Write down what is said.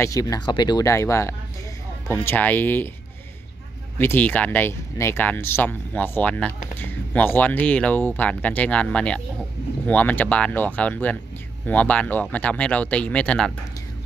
คลิปนะเข้าไปดูได้ว่า ผมใช้ วิธีการใดในการซ่อมหัวค้อนนะ หัวค้อนที่เราผ่านการใช้งานมาเนี่ย หัวมันจะบานออกครับเพื่อนๆหัวบานออกมันทำให้เราตีไม่ถนัด